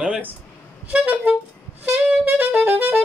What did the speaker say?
Una vez.